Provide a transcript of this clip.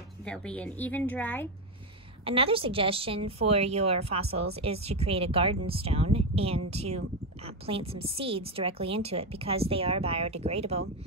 They'll be an even dry. Another suggestion for your fossils is to create a garden stone and to plant some seeds directly into it because they are biodegradable.